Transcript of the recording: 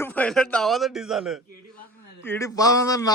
पहिल्या डावाचं डिस झालं. केडी.